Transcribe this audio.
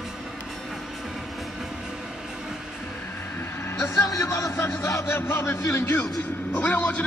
Now, some of you motherfuckers out there probably feeling guilty, but we don't want you to.